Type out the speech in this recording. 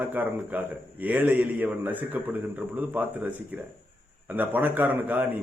பணக்காரனுக்காக ஏழை எளியவன் நசுக்கப்படுகின்ற பொழுது பார்த்து ரசிக்கிற அந்த பணக்காரனுக்காக நீ.